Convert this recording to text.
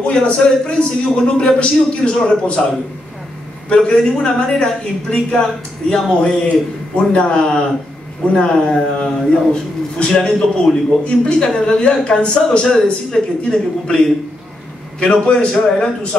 Voy a la sala de prensa y digo con nombre y apellido quiénes son los responsables. Pero que de ninguna manera implica, digamos, un fusilamiento público. Implica que en realidad, cansado ya de decirle que tienen que cumplir, que no pueden llevar adelante un